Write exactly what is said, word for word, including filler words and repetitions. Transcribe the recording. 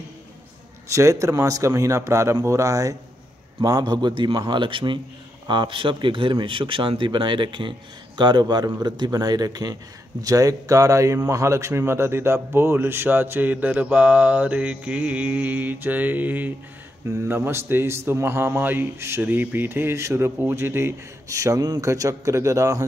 चैत्र मास का महीना प्रारंभ हो रहा है। माँ भगवती महालक्ष्मी आप सबके घर में सुख शांति बनाए रखें, कारोबार में वृद्धि बनाए रखें। जयकारा महालक्ष्मी माता दीदा बोल साचे दरबार की जय। नमस्ते स्तु महामाई श्रीपीठे सुरपूजिते शंख चक्र गदा।